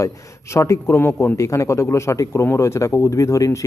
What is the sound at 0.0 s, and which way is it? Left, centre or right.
Speech, left.